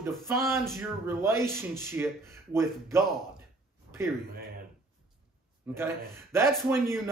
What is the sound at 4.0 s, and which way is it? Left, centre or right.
Speech, centre.